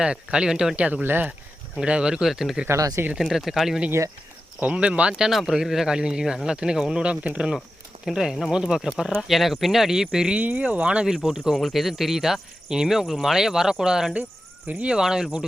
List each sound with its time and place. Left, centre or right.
0.0 s speech: centre
0.8 s speech: right
2.2 s speech: centre
2.6 s speech: right
3.2 s speech: centre
4.6 s speech: right
5.3 s speech: centre
10.6 s speech: right
11.0 s speech: centre
11.5 s speech: centre
14.7 s speech: right
14.9 s speech: centre